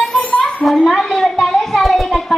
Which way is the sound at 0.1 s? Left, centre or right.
Left.